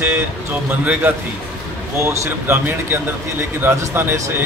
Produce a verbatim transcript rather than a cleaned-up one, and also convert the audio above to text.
जो मनरेगा थी वो सिर्फ ग्रामीण के अंदर थी, लेकिन राजस्थान ऐसे।